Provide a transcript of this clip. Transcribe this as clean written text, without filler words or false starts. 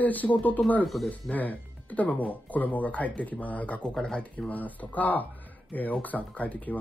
仕事となるとですね、例えばもう子供が帰ってきます、学校から帰ってきますとか、奥さんが帰ってきま